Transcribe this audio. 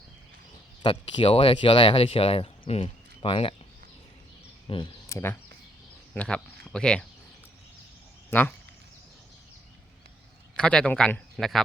ตัดเขียวอะไรเขียวอะไรเขาเรียกเขียวอะไรประมาณนั้นแหละ เห็นไหม นะครับ โอเค เนาะ เข้าใจตรงกันนะครับ